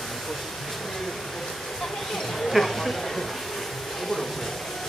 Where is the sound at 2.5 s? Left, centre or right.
Centre.